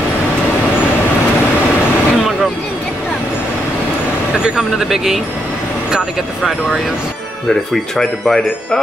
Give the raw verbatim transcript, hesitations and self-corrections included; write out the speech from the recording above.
Oh my God. If you're coming to the Big E, gotta get the fried Oreos. That if we tried to bite it.